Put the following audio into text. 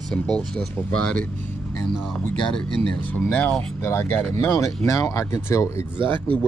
And bolts that's provided, and we got it in there. So now that I got it mounted, now I can tell exactly where.